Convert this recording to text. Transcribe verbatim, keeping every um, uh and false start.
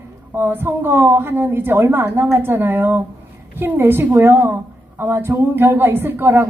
어, 선거하는 이제 얼마 안 남았잖아요. 힘내시고요. 아마 좋은 결과 있을 거라고.